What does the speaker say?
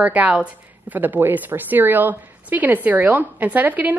Workout, and for the boys for cereal. Speaking of cereal, instead of getting the